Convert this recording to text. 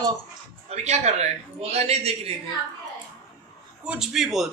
अभी क्या कर रहे हैं? बोला नहीं देख रही थी, कुछ भी बोल।